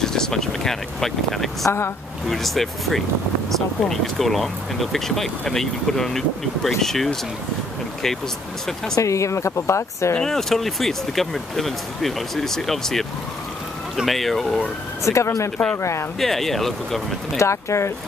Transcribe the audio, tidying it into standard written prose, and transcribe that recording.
Is just a bunch of bike mechanics who are just there for free. So Oh, cool. You just go along and they'll fix your bike, and then you can put on new brake shoes and cables. It's fantastic. So you give them a couple bucks, or No, it's totally free. It's the government. I mean, it's obviously the mayor or It's a government program. Yeah, local government. The mayor. Doctor.